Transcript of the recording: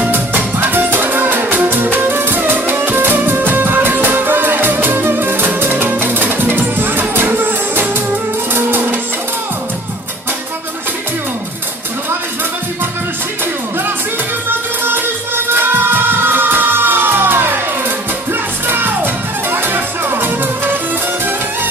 Din partea lui Silviu! Pentru Marius Mehmet din partea lui Silviu! De la Silviu pentru Marius Mehmet! Let's go! Hai așa!